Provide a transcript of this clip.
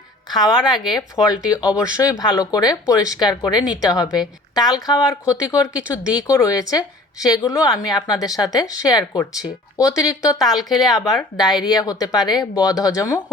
খাওয়ার আগে ফলটি অবশ্যই ভালো করে পরিষ্কার করে নিতে হবে। তাল খাওয়ার ক্ষতিকর কিছু দিকও রয়েছে, সেগুলো আমি আপনাদের সাথে শেয়ার করছি। অতিরিক্ত তাল খেলে আবার ডায়রিয়া হতে পারে, বদহজমও।